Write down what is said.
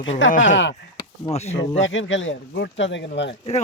মাশাআল্লাহ। দেখেন খালি আর গ্রোথটা দেখেন ভাই। এটা।